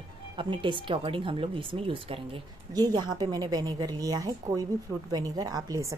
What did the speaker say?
अपने टेस्ट के अकॉर्डिंग हम लोग इसमें यूज़ करेंगे। ये यहाँ पे मैंने विनेगर लिया है, कोई भी फ्रूट विनेगर आप ले सकते।